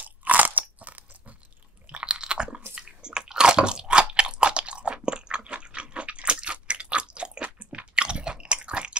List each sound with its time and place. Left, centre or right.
0.0 s crunch: right
1.9 s crunch: right
2.7 s biting: right
7.4 s chewing: right